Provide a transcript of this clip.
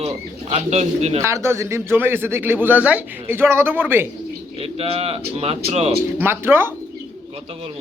8-10 দিন। 8-10 দিন ডিম জমে গেছে, দেখলেই বোঝা যায়। এই জোড়া কত পড়বে? এটা মাত্র মাত্র কত বলবো?